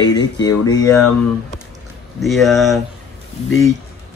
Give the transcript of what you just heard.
Để chiều đi.